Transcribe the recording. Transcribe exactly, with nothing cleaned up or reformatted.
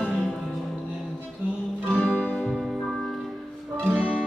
Let go.